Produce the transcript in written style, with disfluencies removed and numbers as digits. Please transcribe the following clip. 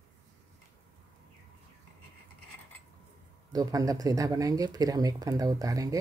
दो फंदा सीधा बनाएंगे, फिर हम एक फंदा उतारेंगे।